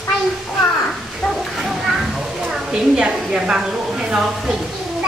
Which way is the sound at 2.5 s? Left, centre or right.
Centre.